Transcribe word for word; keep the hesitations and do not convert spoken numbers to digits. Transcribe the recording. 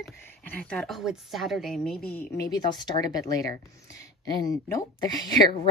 And I thought, oh, it's Saturday. Maybe, maybe they'll start a bit later. And nope, they're here.